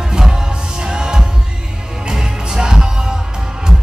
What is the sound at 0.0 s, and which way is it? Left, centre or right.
Music, centre.